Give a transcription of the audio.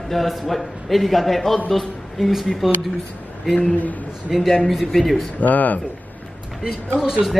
Does, what Lady Gaga, all those English people do in their music videos. So it also shows.